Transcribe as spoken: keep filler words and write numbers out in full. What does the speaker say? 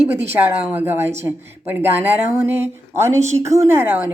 બધી શાળાઓમાં ગવાય છે, પણ ગાનારાઓને અને શીખવનારાઓને.